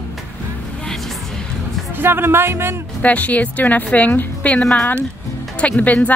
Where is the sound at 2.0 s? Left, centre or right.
Right.